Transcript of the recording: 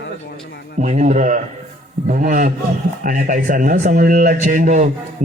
महेंद्र धुमक आणि काहीसा न समजलेला चेंडू.